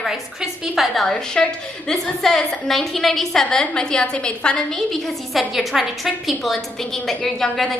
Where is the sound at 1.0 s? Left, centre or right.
Centre.